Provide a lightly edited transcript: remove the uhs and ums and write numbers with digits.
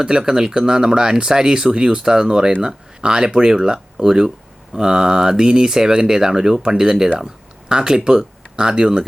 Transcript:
ത്തിലൊക്കെ നിൽക്കുന്ന നമ്മുടെ അൻസാരി സുഹ്രി ഉസ്താദ് എന്ന് പറയുന്ന ആലപ്പുഴയുള്ള ഒരു ദീനീ സേവകന്റേതാണ്, ഒരു പണ്ഡിതന്റേതാണ്. ആ ക്ലിപ്പ് ആദ്യം ഒന്ന്.